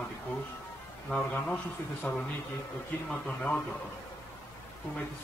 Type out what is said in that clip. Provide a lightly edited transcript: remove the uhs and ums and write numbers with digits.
Να οργανώσουν στη Θεσσαλονίκη το κίνημα των Νεότουρκων, που με τις